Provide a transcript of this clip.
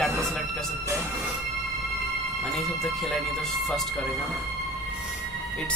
Select कर सकते हैं। मैंने ये सब तक खेला नहीं तो फर्स्ट करेंगे हम।